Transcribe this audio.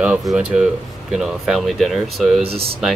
Of. We went to, a family dinner, so it was just nice.